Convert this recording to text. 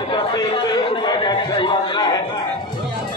तरफ से 101 रुपए का आशीर्वाद मिला है।